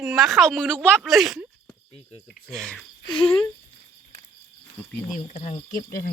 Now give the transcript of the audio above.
มาเข้ามือลุกวับเลย ปีเกิดกับสวย ปี ดิมกระทังเก็บได้ทั้ง